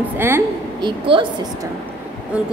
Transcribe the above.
And ecosystem. उनको।